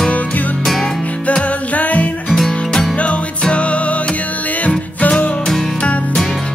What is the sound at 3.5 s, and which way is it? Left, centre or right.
Music, left.